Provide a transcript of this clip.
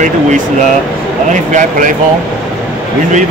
With the NFVI platform, Wind River.